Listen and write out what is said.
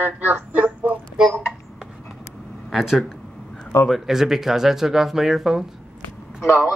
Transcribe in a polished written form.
I took... Oh, but is it because I took off my earphones? No.